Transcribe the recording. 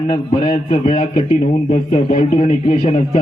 बऱ्याच वेळा कठीण होऊन बसतं. Ball to run equation असतं.